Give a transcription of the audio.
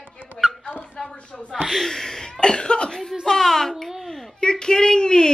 Giveaway and Ella's number shows up. Fuck! You're kidding me.